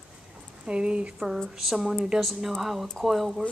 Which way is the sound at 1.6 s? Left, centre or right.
Centre.